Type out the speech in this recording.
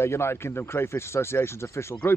United Kingdom Crayfish Association's official group.